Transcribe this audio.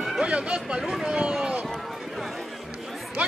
Voy al 2 para el 1.